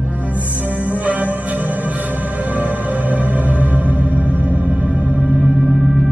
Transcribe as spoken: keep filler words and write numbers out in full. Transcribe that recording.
(no speech)